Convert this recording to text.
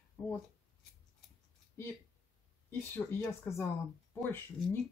Вот. И все. И я сказала, больше.